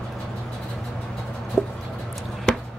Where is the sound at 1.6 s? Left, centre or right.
Left.